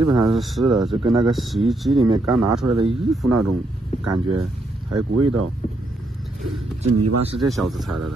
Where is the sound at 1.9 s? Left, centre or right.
Centre.